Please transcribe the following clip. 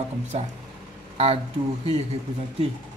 Comme ça, adorer, représenter.